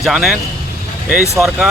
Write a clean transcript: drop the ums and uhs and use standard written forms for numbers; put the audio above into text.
জানেন, এই সরকার।